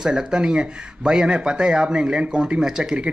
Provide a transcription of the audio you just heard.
लगता नहीं है। भाई हमें पता है आपने इंग्लैंड काउंटी में अच्छा क्रिकेट।